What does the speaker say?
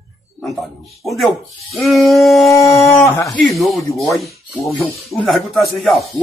Não tá não. Quando eu... De novo, eu digo, olha, o navio tá sendo já foi.